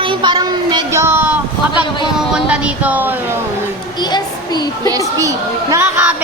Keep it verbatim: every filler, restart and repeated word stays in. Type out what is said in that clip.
Yung parang medyo kapag pumupunta dito, E S P. E S P. Nakaka